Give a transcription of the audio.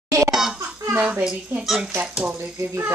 Yeah. No, baby, you can't drink that cold. It'll give you